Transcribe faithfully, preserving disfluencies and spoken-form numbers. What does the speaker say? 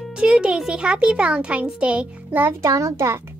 To Daisy, happy Valentine's Day. Love, Donald Duck.